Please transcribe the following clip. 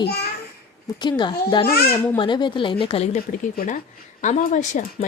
ముఖ్యంగా ధన వ్యయము, మనోవేదనలు అయినా కలిగినప్పటికీ కూడా అమావాస్య.